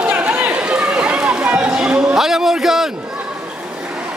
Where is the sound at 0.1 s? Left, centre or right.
Centre.